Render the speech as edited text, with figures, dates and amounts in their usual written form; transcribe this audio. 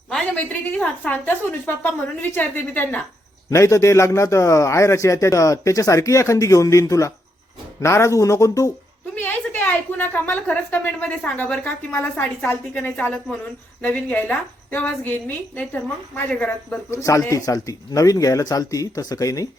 माझ्या मैत्रिणी सांगता सोनूज पप्पा, म्हणून विचारते मी त्यांना. नाही तर ते लग्नात आयराची त्याच्यासारखी एखादी घेऊन देईन तुला. नाराज होऊ नको न तू. तुम्ही यायचं काही ऐकू नका. मला खरंच कमेंट मध्ये सांगा बरं का की मला साडी चालती का नाही चालत म्हणून. नवीन घ्यायला तेव्हाच घेईन मी, नाहीतर मग माझ्या घरात भरपूर साड्या आहे. चालती चालती, नवीन घ्यायला चालती, तसं काही नाही.